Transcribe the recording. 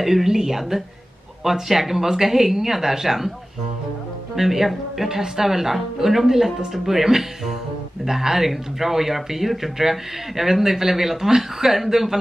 Ur led. Och att käken bara ska hänga där sen. Men jag testar väl då. Undrar om det är lättast att börja med. Men det här är inte bra att göra på YouTube, tror jag. Jag vet inte ifall jag vill att de här skärmdumparna.